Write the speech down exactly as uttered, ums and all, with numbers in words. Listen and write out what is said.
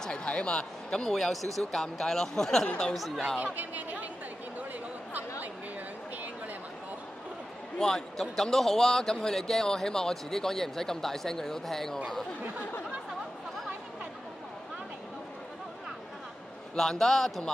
齊睇啊嘛，咁會有少少尷尬咯，可能到時候。驚唔驚啲兄弟見到你嗰個猙獰嘅樣，驚咗你啊，文哥？哇！咁咁都好啊，咁佢哋驚我，起碼我遲啲講嘢唔使咁大聲，佢哋都聽啊嘛。咁啊，十一十一位兄弟都咁忙啦，嚟到會覺得好難得啊。難得同埋。